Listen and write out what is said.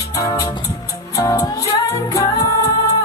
Diyan ka.